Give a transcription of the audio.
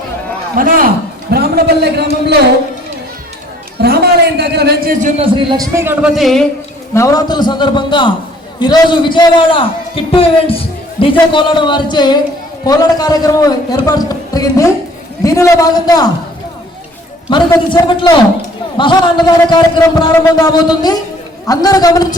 మన బ్రాహ్మణపల్లె గ్రామంలో రామాలయం దగ్గర వేంచేసి ఉన్న శ్రీ లక్ష్మీ గణపతి నవరాత్రుల సందర్భంగా ఈరోజు విజయవాడ kit events DJ కోలాటం వారిచే కోలాట కార్యక్రమం ఏర్పాటు చేయడం జరిగింది. దీనిలో భాగంగా మరికొద్దిసేపట్లో మహా అన్నదాన కార్యక్రమం ప్రారంభం కాబోతుంది. అందరూ గమనించి.